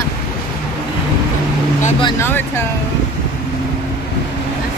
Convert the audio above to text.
My boy Naruto.